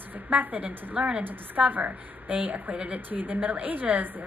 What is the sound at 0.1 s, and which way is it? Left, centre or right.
Speech, right.